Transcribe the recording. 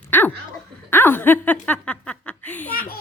อ้าว อ้าว